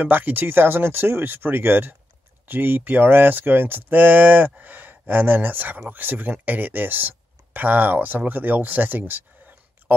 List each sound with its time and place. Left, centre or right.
0.0 s speech: right